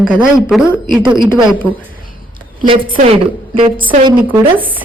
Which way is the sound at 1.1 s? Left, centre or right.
Centre.